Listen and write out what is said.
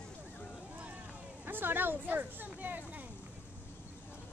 I saw that one first. Bear's name.